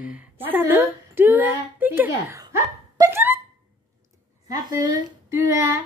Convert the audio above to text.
1, 2, 3. Hop. 1, 2.